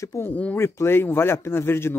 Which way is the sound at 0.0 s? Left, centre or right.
Left.